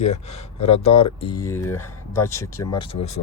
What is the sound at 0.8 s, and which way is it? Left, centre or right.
Speech, centre.